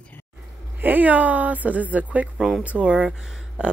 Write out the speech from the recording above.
Hey y'all, so this is a quick room tour of